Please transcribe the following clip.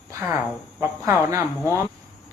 พร้าว บักพร้าวน้ำหอม